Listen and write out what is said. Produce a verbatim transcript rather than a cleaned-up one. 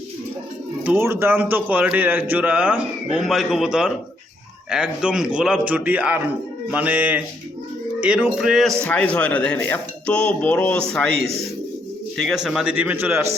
দুর্দান্ত কোয়ালিটির এক জোড়া বোম্বাই কবুতর, একদম গোলাপ জুটি। আর মানে এর উপরে সাইজ হয় না, দেখেন এত বড় সাইজ, ঠিক আছে? মাদি ডিমে চলে আসছে।